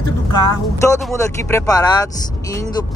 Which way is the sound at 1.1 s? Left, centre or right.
Centre.